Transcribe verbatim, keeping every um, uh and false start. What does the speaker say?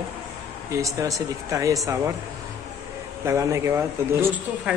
ये इस तरह से दिखता है ये शावर लगाने के बाद। तो दोस्तों।